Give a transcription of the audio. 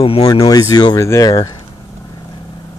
Little more noisy over there.